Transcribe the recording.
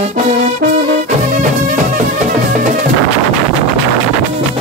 (no speech)